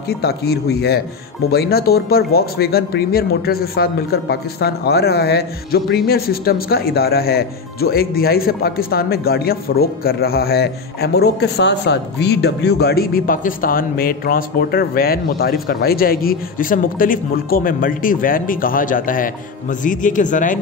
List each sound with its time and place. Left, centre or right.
0.2 s a man's voice: left